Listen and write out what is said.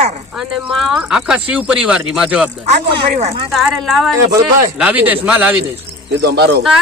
અને માં આખા શિવ પરિવારની માં જવાબદારી. આખો પરિવાર. તારે લાવવાની છે. લાવી દઈશ માં, લાવી દઈશ. એ તો મારો.